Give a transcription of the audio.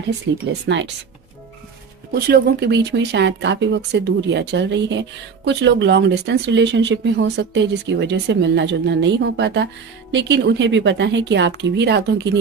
है sleepless nights. कुछ लोगों के बीच में शायद काफी वक्त से दूरियां चल रही है। कुछ लोग long distance relationship में हो सकते हैं, जिसकी वजह से मिलना जुलना नहीं हो पाता, लेकिन उन्हें भी पता है कि आपकी भी रातों की।